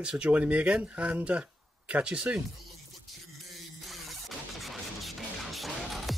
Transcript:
Thanks for joining me again, and catch you soon.